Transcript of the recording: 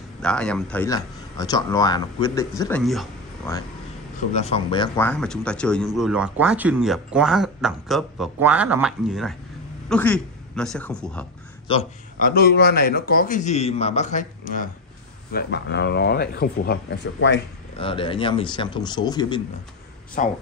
Đó, anh em thấy là chọn loa nó quyết định rất là nhiều. Đấy. Không gian phòng bé quá mà chúng ta chơi những đôi loa quá chuyên nghiệp, quá đẳng cấp và quá là mạnh như thế này, đôi khi nó sẽ không phù hợp. Rồi, đôi loa này nó có cái gì mà bác khách lại bảo là nó lại không phù hợp, em sẽ quay để anh em mình xem thông số phía bên sau.